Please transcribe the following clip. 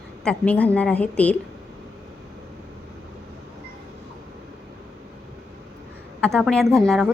त्यात मी घालणार आहे तेल. आता आपण यात घालणार आहोत.